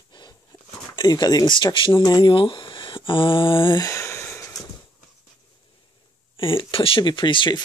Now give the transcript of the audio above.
You've got the instructional manual. It should be pretty straightforward.